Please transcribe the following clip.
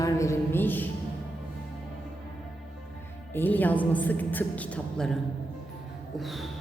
Verilmiş. El yazması tıp kitapları. Uf.